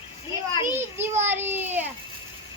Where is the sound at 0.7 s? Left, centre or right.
Centre.